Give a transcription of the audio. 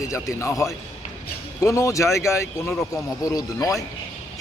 যাতে না হয়, কোনো জায়গায় কোনো রকম অবরোধ নয়।